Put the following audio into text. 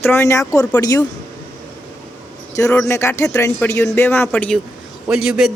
ત્રણ આકોર પડ્યું. જો રોડને કાંઠે ત્રણ પડ્યું ને બે વાં પડ્યું, ઓલિયું બે.